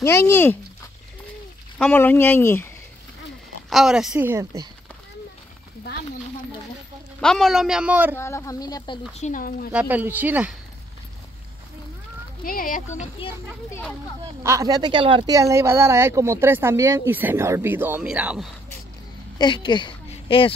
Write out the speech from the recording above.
Ñeñi. Vámonos, ñeñi. Ahora sí, gente. Vámonos, hombre. Vámonos, mi amor. Toda la familia peluchina, vamos aquí. La peluchina. Ella ya tú no tienes. Ah, fíjate que a los artillas les iba a dar, ahí hay como tres también. Y se me olvidó, mira. Es que eso.